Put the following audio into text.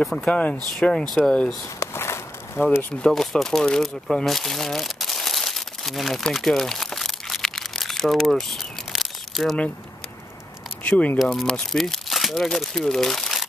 Different kinds, sharing size. Oh, there's some double stuffed Oreos. I probably mentioned that. And then I think Star Wars spearmint chewing gum must be. But I got a few of those.